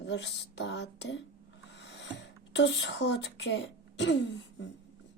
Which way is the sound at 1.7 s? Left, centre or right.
Left.